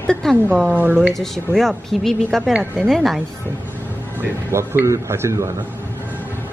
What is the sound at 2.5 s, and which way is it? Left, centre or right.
Speech, right.